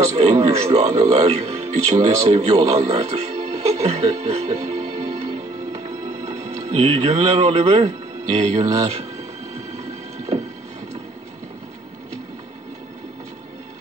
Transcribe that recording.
En güçlü anılar içinde sevgi olanlardır. İyi günler Oliver. İyi günler.